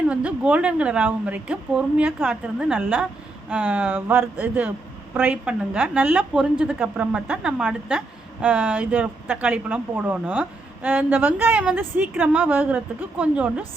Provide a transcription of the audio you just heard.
வந்து golden colour ஆகும் வரைக்கும் பொறுமையாக காத்திருந்து நல்லா இது ஃப்ரை பண்ணுங்கள். நல்லா பொரிஞ்சதுக்கு அப்புறமா தான் நம்ம அடுத்த இது தக்காளி பழம் போடணும். இந்த வெங்காயம் வந்து சீக்கிரமாக வேகிறதுக்கு கொஞ்சோண்டு.